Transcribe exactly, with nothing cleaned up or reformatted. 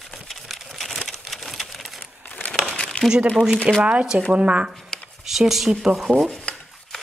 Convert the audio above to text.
Můžete použít i váleček, on má širší plochu.